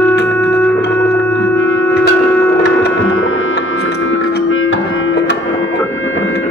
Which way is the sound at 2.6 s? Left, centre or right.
Left.